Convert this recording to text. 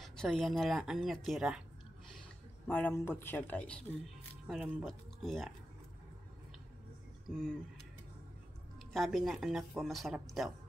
So, yan na lang ang natira. Malambot siya, guys. Malambot. Ayan. Sabi ng anak ko, masarap daw.